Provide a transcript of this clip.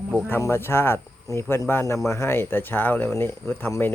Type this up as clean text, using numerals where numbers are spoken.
ปลูกธรรมชาติ มีเพื่อนบ้านนำมาให้แต่เช้าเลยวันนี้รู้ทำเมนู